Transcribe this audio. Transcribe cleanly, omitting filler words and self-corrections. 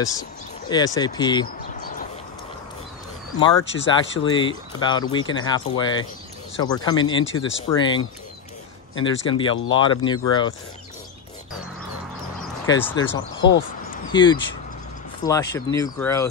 This ASAP. March is actually about a week and a half away, so we're coming into the spring and there's going to be a lot of new growth because there's a whole huge flush of new growth.